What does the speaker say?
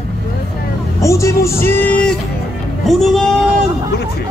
무지무식 무능한 그렇지.